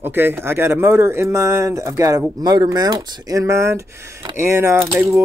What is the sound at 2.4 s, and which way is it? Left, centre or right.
Speech, right.